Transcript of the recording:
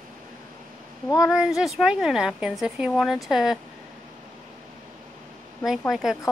Water and just regular napkins if you wanted to make like a